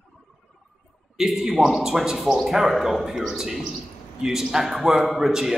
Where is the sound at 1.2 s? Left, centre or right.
Centre.